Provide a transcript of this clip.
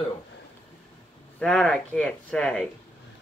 That I can't say.